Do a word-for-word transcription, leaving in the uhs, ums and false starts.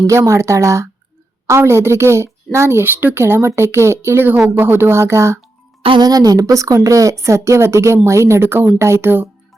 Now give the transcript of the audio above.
ಹಿಂಗೆ ಮಾಡ್ತಾಳ? ಅವಳೆದುರಿಗೆ ನಾನು ಎಷ್ಟು ಕೆಳಮಟ್ಟಕ್ಕೆ ಇಳಿದು ಹೋಗಬಹುದು ಆಗ? ಅದನ್ನ ನೆನಪಿಸ್ಕೊಂಡ್ರೆ ಸತ್ಯವತಿಗೆ ಮೈ ನಡುಕ ಉಂಟಾಯ್ತು.